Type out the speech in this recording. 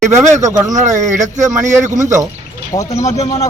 এইভাবে তো ঘটনাটা এটাতে মানে এরকমই তো। কতর মধ্যে মনে।